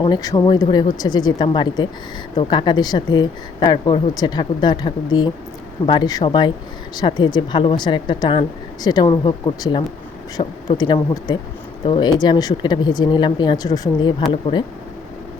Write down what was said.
অনেক সময় ধরে হচ্ছে যে যেতাম বাড়িতে। তো কাকাদের সাথে, তারপর হচ্ছে ঠাকুরদা ঠাকুরদি, বাড়ির সবাই সাথে যে ভালোবাসার একটা টান, সেটা অনুভব করছিলাম সব প্রতিটা মুহূর্তে। তো এই যে আমি শুটকিটা ভেজে নিলাম পেঁয়াজ রসুন দিয়ে ভালো করে।